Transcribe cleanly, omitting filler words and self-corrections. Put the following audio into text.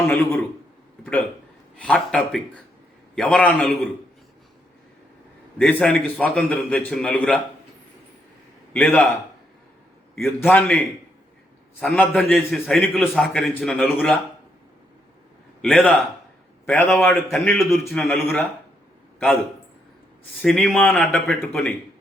నలుగురు ఇప్పుడు hot topic. ఎవరా నలుగురు? దేశానికి స్వాతంత్రం తెచ్చిన నలుగురా, లేదా యుద్ధాన్ని సన్నద్ధం చేసి సైనికులు సహకరించిన నలుగురా, లేదా పేదవాడు కన్నీళ్లు దూర్చిన నలుగురా? కాదు, సినిమాను అడ్డపెట్టుకొని.